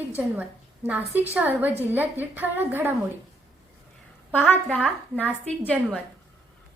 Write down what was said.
जनमत, नाशिक शहर व जिल्ह्यातील ठळक घडामोडी. पाहत रहा नाशिक जनमत.